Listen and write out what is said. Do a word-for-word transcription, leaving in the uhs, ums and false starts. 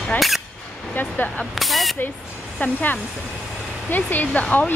Right? Just press this sometimes. This is the oil.